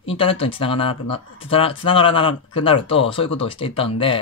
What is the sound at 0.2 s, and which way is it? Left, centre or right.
Speech, centre.